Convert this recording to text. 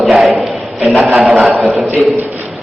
ใหญ่เป็นนักการตลาดเกือบทั้งสิ้น